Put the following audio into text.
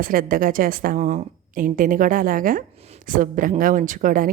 శ్రద్ధగా చేస్తామో ఇంటిని కూడా అలాగా శుభ్రంగా ఉంచుకోవడానికి.